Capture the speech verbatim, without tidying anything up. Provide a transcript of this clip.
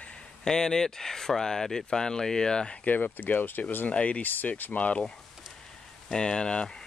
And it fried. It finally uh, gave up the ghost. It was an eighty-six model, and uh,